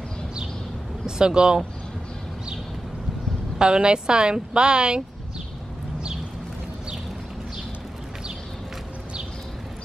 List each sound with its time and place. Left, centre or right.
1.0 s speech: right
3.5 s a woman's voice: right